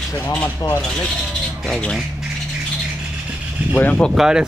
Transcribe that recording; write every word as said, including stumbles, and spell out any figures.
Se mama toda la leche. Está bueno. Voy a enfocar.